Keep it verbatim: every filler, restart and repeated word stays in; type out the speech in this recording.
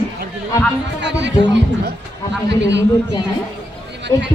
আপনারা তো আমাদের বন্ধু, আপনাদের অনুরোধ জানাই একটু।